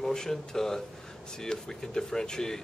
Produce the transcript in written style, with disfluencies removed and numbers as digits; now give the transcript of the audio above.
Motion to see if we can differentiate.